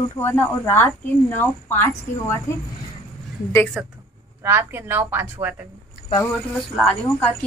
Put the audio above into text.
होवत ना, और रात के 9:05 के होवत हे, देख सकते हो, रात के 9:05 होवत हे। बाबू बेटू ला सुला दे हूँ, काकि।